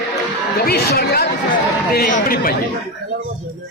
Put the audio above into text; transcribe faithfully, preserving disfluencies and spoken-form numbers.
কবির সরকার, তিনি পাইকারি।